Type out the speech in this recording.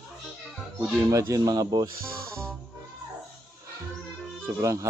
Could you imagine, mga boss? Sobrang